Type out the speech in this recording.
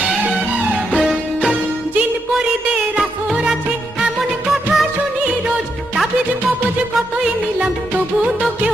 জিন পরীদের আসর আছে এমন কথা শুনি রোজ, তাবিজ কবজ কতই নিলাম তবু তো কেউ।